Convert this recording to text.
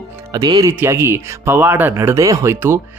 ಅದೇ ರೀತಿಯಾಗಿ ಪವಾಡ ನಡೆದೇ ಹೋಯಿತು.